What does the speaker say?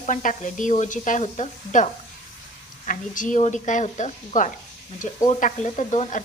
पण टाकलं, DOG काय होतं? डॉग. आणि GOD काय होतं? गॉड. म्हणजे ओ टाकलं तर दोन.